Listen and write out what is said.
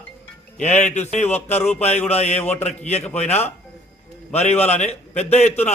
AITUC ఒక్క రూపాయి కూడా ఏ ఓటర్కి ఇవ్వకపోయినా మరి వాళ్ళని పెద్ద ఎత్తున.